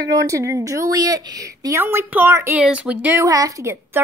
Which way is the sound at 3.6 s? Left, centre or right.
Right.